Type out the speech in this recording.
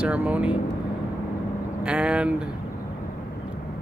Ceremony, and.